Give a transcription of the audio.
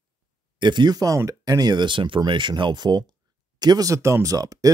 If you found any of this information helpful, give us a thumbs up. It